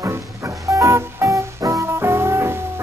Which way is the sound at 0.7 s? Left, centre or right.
Right.